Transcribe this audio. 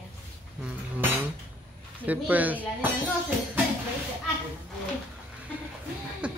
Sí, pues. La nena no se dice, ay.